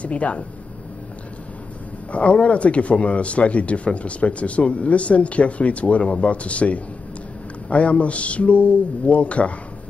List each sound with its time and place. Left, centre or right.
0.0 s speech: left
2.1 s speech: left